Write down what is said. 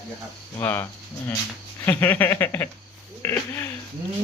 อยู่ครับ ว่า